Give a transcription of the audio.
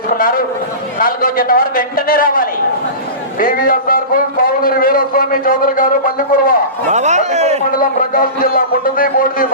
నాలుగో జత వారు వెంటనే రావాలి. పివిఎస్ఆర్ బుల్స్ పావులూరి వీరస్వామి చౌదరి గారు, పల్లికురవ మండలం, ప్రకాశం జిల్లా, పుట్టది బోడిది.